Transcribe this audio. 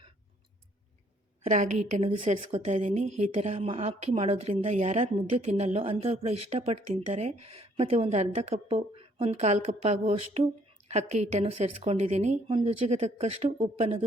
ರಾಗಿ ಹಿಟ್ಟನ್ನೋದು ಸೇರಿಸ್ಕೊತಾ ಇದ್ದೀನಿ. ಈ ಥರ ಹಾಕಿ ಮಾಡೋದ್ರಿಂದ ಯಾರ್ಯಾರು ಮುದ್ದೆ ತಿನ್ನಲ್ಲೋ ಅಂಥವ್ರು ಕೂಡ ಇಷ್ಟಪಟ್ಟು ತಿಂತಾರೆ. ಮತ್ತು ಒಂದು ಅರ್ಧ ಕಪ್ಪು, ಒಂದು ಕಾಲು ಕಪ್ ಆಗುವಷ್ಟು ಅಕ್ಕಿ ಹಿಟ್ಟನ್ನು ಸೇರಿಸ್ಕೊಂಡಿದ್ದೀನಿ. ಒಂದು ರುಚಿಗೆ ತಕ್ಕಷ್ಟು ಉಪ್ಪನ್ನೋದು.